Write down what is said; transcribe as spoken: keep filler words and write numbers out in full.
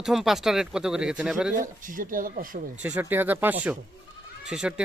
প্রথম পাঁচটা রেট কত করে রেখেছেন এভারেজে? ছেষট্টি হাজার পাঁচশো ভাই। ছেষট্টি হাজার পাঁচশো, ছেষট্টি।